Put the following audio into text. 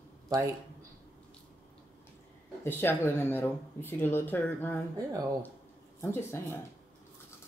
Bite. There's chocolate in the middle. You see the little turd run? Ew. I'm just saying.